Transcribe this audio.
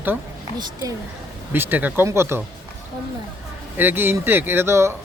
তো 20 টাকা। 20 টাকা। কম কত? কম না। এটা কি ইনটেক? এটা তো।